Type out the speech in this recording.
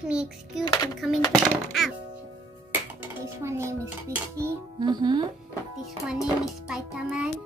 Me, excuse me, coming to you out. This one name is Fizzy. This one name is Spider-Man.